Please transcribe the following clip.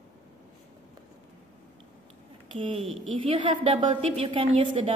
Okay, if you have double tip, you can use the